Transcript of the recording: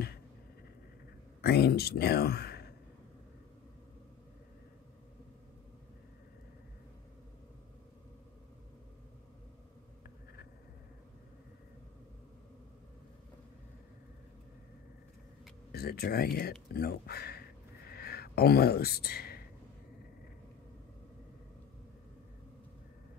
Orange now. Is it dry yet? Nope. Almost.